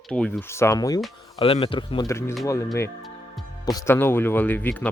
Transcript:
Тою ж самою, але ми трохи модернізували, ми повстановлювали вікна.